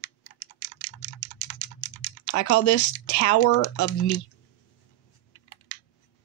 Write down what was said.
I call this Tower of Me.